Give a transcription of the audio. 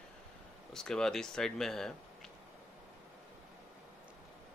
उसके बाद इस साइड में है।